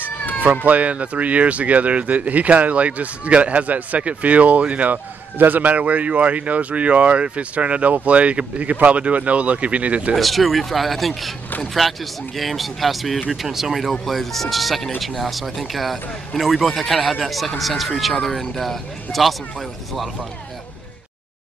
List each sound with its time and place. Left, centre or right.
0.7 s speech: right
10.1 s a man's voice: centre